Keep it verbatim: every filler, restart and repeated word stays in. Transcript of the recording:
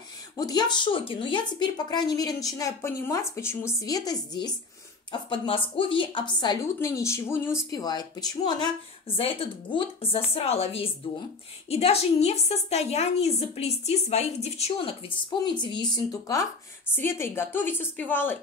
Вот я в шоке, но я теперь, по крайней мере, начинаю понимать, почему Света здесь, в Подмосковье, абсолютно ничего не успевает. Почему она за этот год засрала весь дом и даже не в состоянии заплести своих девчонок. Ведь вспомните, в Ессентуках Света и готовить успевала,